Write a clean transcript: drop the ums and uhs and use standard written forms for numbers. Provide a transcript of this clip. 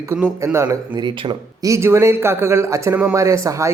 എന്നാണ് നിരീക്ഷണം. ഈ ജുവനൈൽ കാക്കകൾ അച്ഛനമ്മമാരെ.